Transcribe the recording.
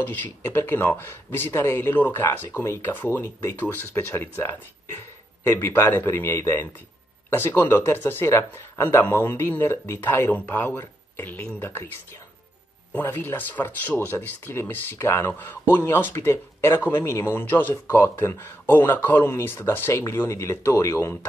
E perché no, visitare le loro case come i cafoni dei tours specializzati. Ebbi pane per i miei denti. La seconda o terza sera andammo a un dinner di Tyrone Power e Linda Christian. Una villa sfarzosa di stile messicano. Ogni ospite era come minimo un Joseph Cotten o una columnist da 6 milioni di lettori o un